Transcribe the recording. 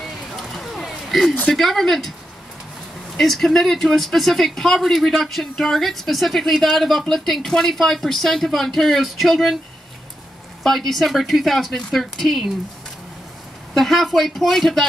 The government is committed to a specific poverty reduction target, specifically that of uplifting 25% of Ontario's children by December 2013. The halfway point of that